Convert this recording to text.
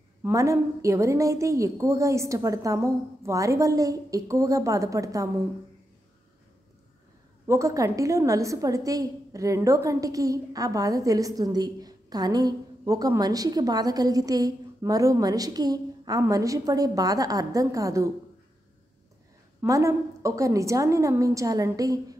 మనం ఎవరినైతే ఎక్కువగా ఇష్టపడతామో వారి వల్లే ఎక్కువగా బాధపడతాము. ఒక కంటిలో నలుసు పడితే రెండో కంటికి ఆ బాధ తెలుస్తుంది. కానీ ఒక మనిషికి బాధ కలిగితే మరో మనిషికి ఆ మనిషి పడే బాధ అర్థం కాదు. మనం ఒక నిజాన్ని నమ్మించాలంటే